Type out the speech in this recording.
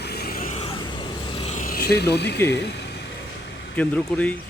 সেই নদীকে কেন্দ্র করেই।